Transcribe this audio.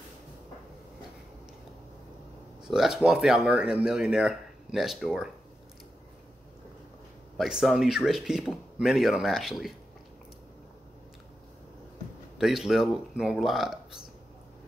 So that's one thing I learned in A Millionaire Next Door. Like some of these rich people, many of them actually, they just live normal lives.